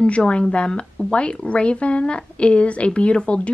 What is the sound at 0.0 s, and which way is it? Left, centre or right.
A woman's voice, left.